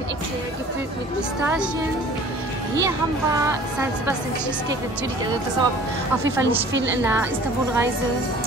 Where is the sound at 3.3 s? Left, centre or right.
Centre.